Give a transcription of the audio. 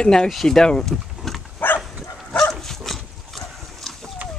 No, she don't.